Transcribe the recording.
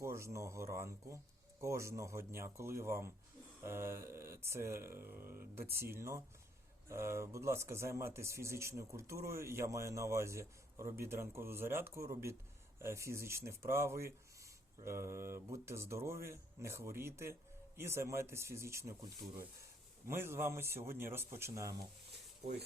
Кожного ранку, кожного дня, коли вам це доцільно. Будь ласка, займайтесь фізичною культурою. Я маю на увазі, робіть ранкову зарядку, робіть фізичні вправи, будьте здорові, не хворійте і займайтесь фізичною культурою. Ми з вами сьогодні розпочинаємо. Поїхали.